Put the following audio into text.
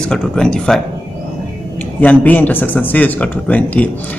Equal to 25. Ian B intersection C is equal to 20.